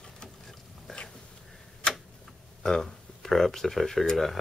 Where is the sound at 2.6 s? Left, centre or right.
Centre.